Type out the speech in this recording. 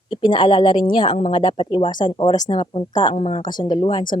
Ipinaalala rin niya ang mga dapat iwasan oras na mapunta ang mga kasundaluhan sa